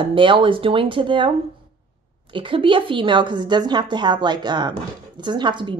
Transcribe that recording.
A male is doing to them. It could be a female because it doesn't have to have like, it doesn't have to be